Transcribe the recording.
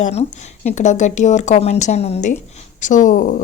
ఇక్కడ get your comments అని ఉంది. సో.